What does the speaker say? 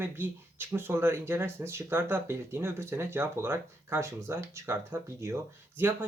Bir çıkmış soruları incelerseniz şıklarda belirttiğini öbür sene cevap olarak karşımıza çıkartabiliyor. Ziya